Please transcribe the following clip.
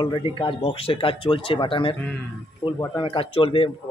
Already কাজ, বক্সের কাজ চলছে, বাটামের ফুল বাটামের কাজ চলবে।